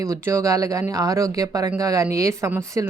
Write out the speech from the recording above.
ఉద్యోగాలు కానీ, ఆరోగ్యపరంగా కానీ ఏ సమస్యలు.